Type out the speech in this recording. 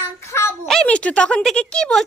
খাবো। এই মিষ্টু, তখন থেকে কি বল।